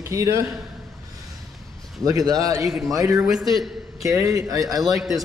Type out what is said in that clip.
Makita. Look at that, you can miter with it. Okay, I like this.